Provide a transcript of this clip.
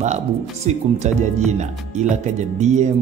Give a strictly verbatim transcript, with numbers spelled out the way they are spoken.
Sababu sikumtaja jina, ila kaja D M.